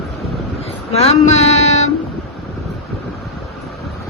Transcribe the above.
মাম্মাম।